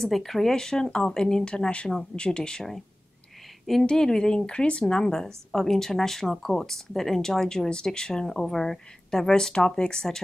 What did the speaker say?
The creation of an international judiciary. Indeed, with the increased numbers of international courts that enjoy jurisdiction over diverse topics such